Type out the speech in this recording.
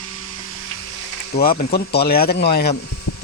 ตัวเป็นคนตอแหลจักหน่อยครับ